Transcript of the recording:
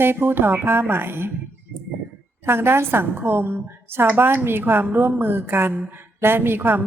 ช่ผู้ทอผ้าไหม ทางด้านสังคม ชาวบ้านมีความร่วมมือกัน และมีความ